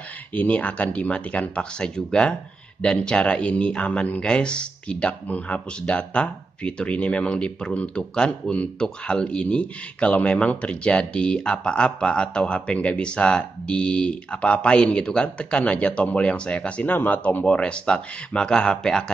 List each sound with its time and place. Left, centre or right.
0.3 s speech: centre